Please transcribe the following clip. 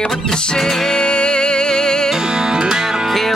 What they say, and I don't care.